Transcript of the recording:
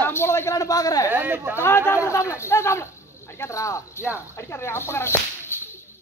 தாம்பூலம் வைக்கலான்னு பாக்குறேன். அடிக்காதடா. ஏன் அடிக்காதடா? அப்பக்காரன்.